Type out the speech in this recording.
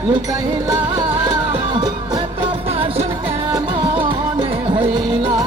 লুকাইলা, এত পাষাণ কেমনে হইলা?